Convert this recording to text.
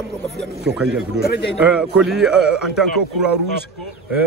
Roog a fi'an. Jokonjal fo Coly en tant que Croix Rouge.